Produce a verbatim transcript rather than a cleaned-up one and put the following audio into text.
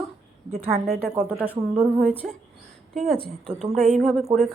যে ঠান্ডাইটা কতটা সুন্দর হয়েছে, ঠিক আছে? তো তোমরা এইভাবে করে।